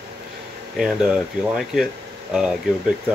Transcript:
And if you like it, give a big thumbs